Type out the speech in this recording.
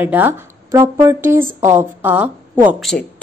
The properties of a worksheet.